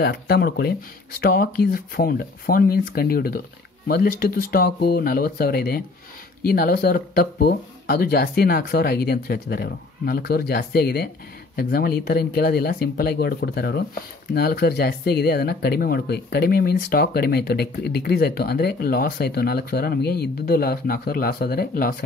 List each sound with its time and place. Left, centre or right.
0.0 s speech: left